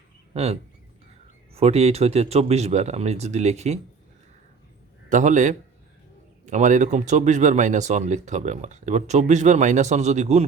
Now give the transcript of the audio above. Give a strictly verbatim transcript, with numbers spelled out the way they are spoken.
হ্যাঁ, forty eight হইতে চব্বিশ বার আমি যদি লিখি, তাহলে আমার এরকম চব্বিশ বার মাইনাস ওয়ান লিখতে হবে আমার। এবার চব্বিশ বার মাইনাস ওয়ান যদি গুণ।